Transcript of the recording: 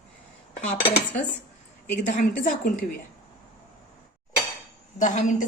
हा आपण असंच एक 10 मिनिटं झाकून ठेवूया. 10 मिनिटं.